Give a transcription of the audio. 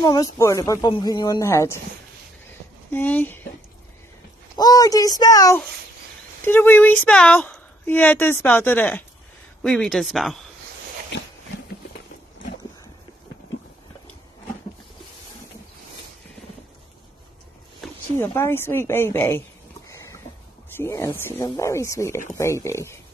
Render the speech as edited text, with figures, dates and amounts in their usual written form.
Mama spoil it by bumping you on the head. Hey. Oh, do you smell? Did a wee wee smell? Yeah, it does smell, doesn't it? Wee wee does smell. She's a very sweet baby. She is. She's a very sweet little baby.